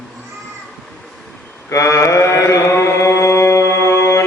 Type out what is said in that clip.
કરુણા.